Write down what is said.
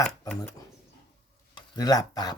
าบปลาหมึก หรือลาบปลา